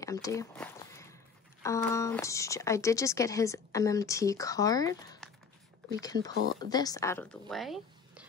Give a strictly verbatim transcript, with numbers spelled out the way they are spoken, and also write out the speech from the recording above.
Empty. Um, I did just get his M M T card. We can pull this out of the way.